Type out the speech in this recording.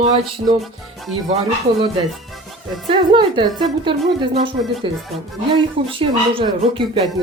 Смачно і варю холодець. Це, знаєте, це бутерброди з нашого дитинства. Я їх взагалі, може, років 5 не.